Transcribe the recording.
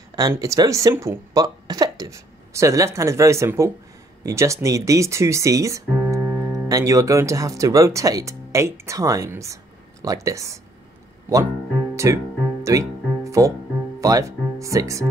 And it's very simple, but effective. So the left hand is very simple. You just need these two C's, and you are going to have to rotate 8 times, like this. 1, 2, 3, 4, 5, 6,